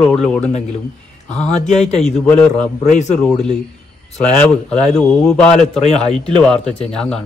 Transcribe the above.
റോഡിൽ ഓടുന്നെങ്കിലും ആദ്യമായിട്ടാണ് ഇതുപോലെ റബ്ബറൈസ് റോഡിൽ സ്ലാബ്, അതായത് ഓവുപാലം ഇത്രയും ഹൈറ്റിൽ വാർത്തച്ച് ഞാൻ കാണുന്നത്.